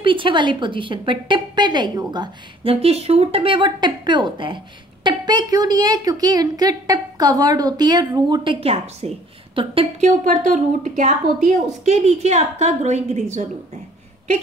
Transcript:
पीछे वाली पोजीशन पे, टिप पे नहीं होगा, जबकि शूट में वो टिप पे होता है। टिप पे क्यों नहीं है? क्योंकि इनके टिप कवर्ड होती है रूट कैप से, तो टिप के ऊपर तो रूट कैप होती है, उसके नीचे आपका ग्रोइंग रीजन होता है, ठीक।